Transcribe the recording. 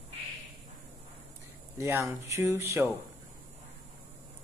Liang Shu Shou.